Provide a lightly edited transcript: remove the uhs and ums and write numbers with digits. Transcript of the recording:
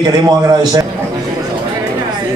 Queremos agradecer.